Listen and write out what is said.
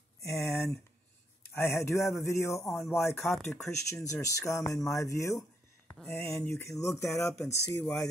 And I do have a video on why Coptic Christians are scum in my view, and you can look that up and see why.